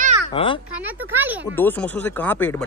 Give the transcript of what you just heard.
हाँ? खाना तो खा लिया। वो दो समोसों से कहाँ पेट।